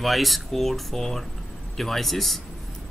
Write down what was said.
Device code for devices.